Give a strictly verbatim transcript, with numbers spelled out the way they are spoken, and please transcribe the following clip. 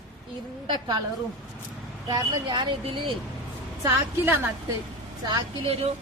ഇരുണ്ട കളറും. കാരണം ഞാൻ ഇതില് ചാക്കിലാ നട്ട്, ചാക്കിലൊരു.